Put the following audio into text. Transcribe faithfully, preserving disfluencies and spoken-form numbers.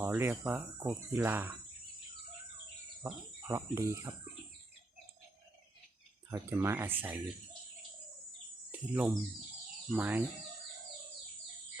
อเรียกว่าโกกีลา เพราะเพราะดีครับ เขาจะมาอาศัยอยู่ ที่ลม ไม้